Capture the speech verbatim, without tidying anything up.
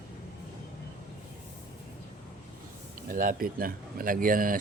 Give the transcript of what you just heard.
Malapit na. Malagyan na.